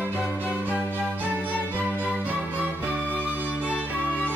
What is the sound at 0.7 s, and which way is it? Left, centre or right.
Music, left.